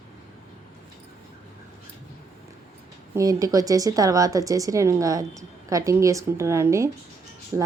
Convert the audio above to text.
ఇంటికి వచ్చేసి తర్వాత వచ్చేసి నేను ఇంకా కటింగ్ చేసుకుంటున్నాను అండి.